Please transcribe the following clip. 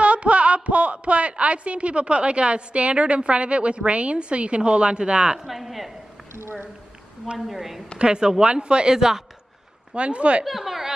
I've seen people put like a standard in front of it with reins so you can hold on to that. That's my hip, if you were wondering. Okay, so 1 foot is up. 1 foot. Both of them are